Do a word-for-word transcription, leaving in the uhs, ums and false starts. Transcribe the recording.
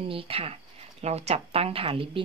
นี้ค่ะเราจับตั้งฐานริบบิ้น